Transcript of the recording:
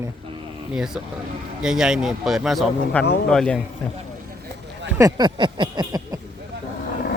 นี่ใหญ่ๆนี่เปิดมา20,000ร้อยเรียง